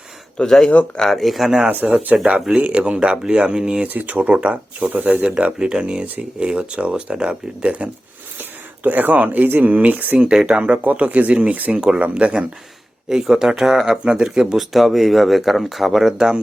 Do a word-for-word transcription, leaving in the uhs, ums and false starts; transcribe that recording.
তো যাই হোক, আর এখানে আছে হচ্ছে ডাবলি, এবং ডাবলি আমি নিয়েছি ছোটটা, ছোট সাইজের ডাবলিটা নিয়েছি। এই হচ্ছে অবস্থা ডাবলির, দেখেন। তো এখন এই যে মিক্সিংটা, এটা আমরা কত কেজির মিক্সিং করলাম দেখেন। এই কথাটা আপনাদেরকে বুঝতে হবে এইভাবে, কারণ খাবারের দাম।